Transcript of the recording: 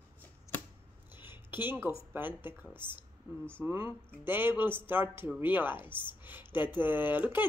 King of Pentacles. They will start to realize that, look at